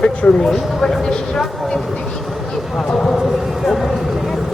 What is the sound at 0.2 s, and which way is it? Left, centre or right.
Speech, left.